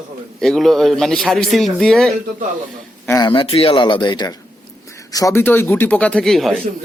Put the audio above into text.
এগুলো মানে শাড়ির সিল্ক দিয়ে। হ্যাঁ, ম্যাটেরিয়াল আলাদা এটার। সবই তো ওই গুটি পোকা থেকেই হয়।